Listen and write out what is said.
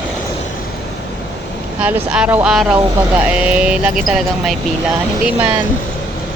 Halos araw-araw baga eh lagi talagang may pila. Hindi man.